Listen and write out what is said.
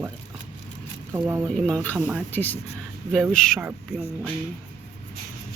Kawawa yung mga kamatis. Very sharp yung ano.